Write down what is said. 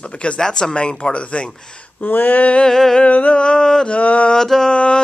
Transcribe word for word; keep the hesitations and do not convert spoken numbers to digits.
But because that's a main part of the thing. Where da, da, da.